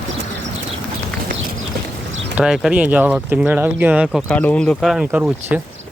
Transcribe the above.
Try કરીએ જો આ વખતે મેળ આવી ગયો, આખો ખાડો ઊંડો કરાવીને કરવું જ છે.